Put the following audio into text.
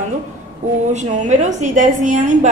Os números e desenhando embaixo.